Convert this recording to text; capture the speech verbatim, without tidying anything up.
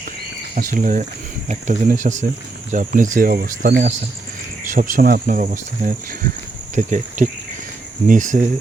আসলে একটা জিনিস আছে যে আপনি যে অবস্থানে আছেন, সবসময় আপনার অবস্থানের থেকে ঠিক নিচে।